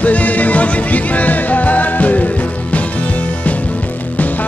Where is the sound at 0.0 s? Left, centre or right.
Left.